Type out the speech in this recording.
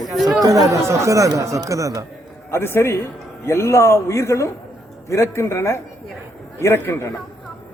சொக்கநாதா சொக்கநாதா சொக்கநாதா. அது சரி, எல்லா உயிர்களும் பிறக்கின்றன, இறக்கின்றன.